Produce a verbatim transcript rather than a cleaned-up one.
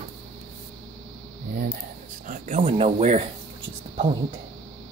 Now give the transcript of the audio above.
And it's not going nowhere, which is the point.